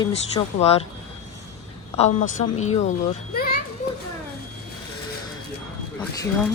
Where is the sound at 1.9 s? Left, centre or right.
Left.